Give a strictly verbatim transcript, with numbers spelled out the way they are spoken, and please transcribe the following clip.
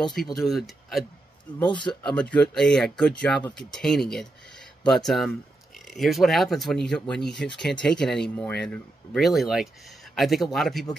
Most people do a, a most a good a, a good job of containing it, but um, here's what happens when you when you just can't take it anymore. And really, like, I think a lot of people.